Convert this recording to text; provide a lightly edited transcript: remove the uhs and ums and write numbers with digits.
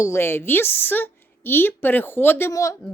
Левіс і переходимо.